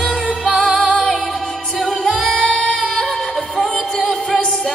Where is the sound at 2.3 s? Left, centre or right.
Left.